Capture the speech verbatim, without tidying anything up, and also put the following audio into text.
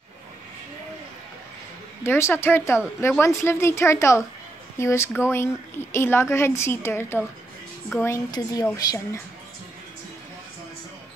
There's a turtle. There once lived a turtle. He was going, a loggerhead sea turtle, going to the ocean.